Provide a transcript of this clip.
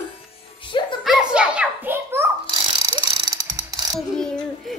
Shoot the people! Shoot you people! You.